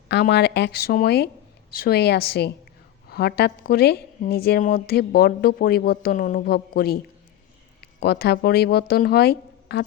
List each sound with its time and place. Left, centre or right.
0.1 s speech: left